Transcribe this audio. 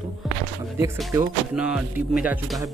आप देख सकते हो कितना डीप में जा चुका है।